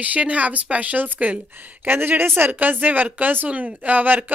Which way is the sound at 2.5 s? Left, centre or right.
Right.